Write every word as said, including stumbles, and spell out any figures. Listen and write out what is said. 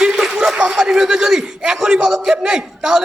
কিন্তু পুরো কোম্পানির বিরুদ্ধে যদি এখনই পদক্ষেপ নেই তাহলে।